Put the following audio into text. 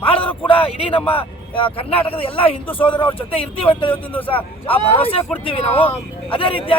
ಮಾಡಿದ್ರು ಕೂಡ ಇಡೀ ನಮ್ಮ ಕರ್ನಾಟಕದ ಎಲ್ಲ ಹಿಂದೂ ಸೋದರವ್ರ ಜೊತೆ ಇರ್ತೀವಿ ಅಂತ ಇವತ್ತಿನ ದಿವಸ ಆ ಭರವಸೆ ಕೊಡ್ತೀವಿ ನಾವು. ಅದೇ ರೀತಿಯಾಗಿ.